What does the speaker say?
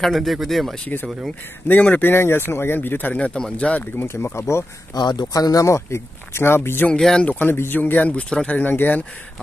Kanode kode ma·sigen sabasong. Indakgimin ripengrang iasan ong·aigen video tarina gita man·ja, indakgimin kema ka·bo. Dokanona mo, chinga busy ong·gen, dokano busy ong·gen, bosturang tarina nanggen.